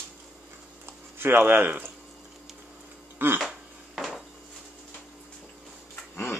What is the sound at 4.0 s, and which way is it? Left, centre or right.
Dishes, centre.